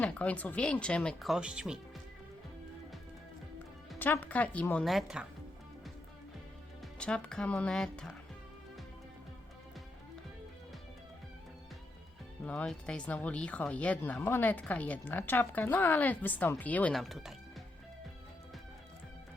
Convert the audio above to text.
Na końcu wieńczymy kośćmi. Czapka i moneta. Czapka, moneta. No i tutaj znowu licho. Jedna monetka, jedna czapka. No ale wystąpiły nam tutaj.